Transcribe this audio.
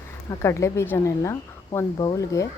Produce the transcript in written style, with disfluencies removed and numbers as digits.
ಆ ಕಡಲೆ ಬೀಜನೆಲ್ಲ ಒಂದು ಬೌಲ್ಗೆ.